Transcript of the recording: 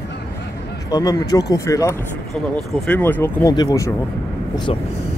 Je prends même Joe Coffee là, je vais prendre un autre café, moi je recommande Devotion, hein, pour ça.